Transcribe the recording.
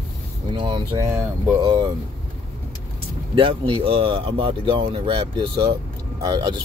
You know what I'm saying? But definitely, I'm about to go on and wrap this up. I just